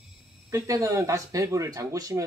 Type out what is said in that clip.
끌 때는 다시 밸브를 잠그시면.